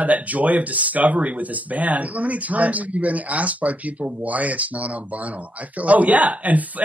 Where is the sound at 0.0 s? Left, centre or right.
Right.